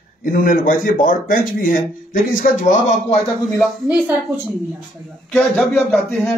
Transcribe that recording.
इन्होंने लगवाई थी, वार्ड पंच भी हैं, लेकिन इसका जवाब आपको आज तक कोई मिला? नहीं सर, कुछ नहीं मिला उसका जवाब। क्या जब भी आप जाते हैं?